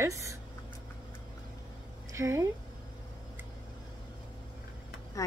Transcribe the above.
This. Okay.